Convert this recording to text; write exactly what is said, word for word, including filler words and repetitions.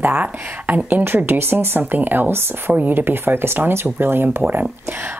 That and introducing something else for you to be focused on is really important.